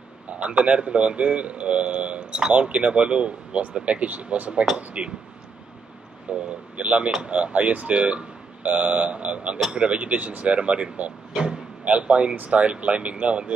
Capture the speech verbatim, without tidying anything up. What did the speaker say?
அந்த நேரத்தில் வந்து Mount Kinabalu was the package was a package deal. So எல்லாமே ஹையஸ்ட்டு, அங்கே இருக்கிற வெஜிடேஷன்ஸ் வேறு மாதிரி இருக்கும். ஆல்பைன் ஸ்டைல் கிளைம்பிங்னா வந்து.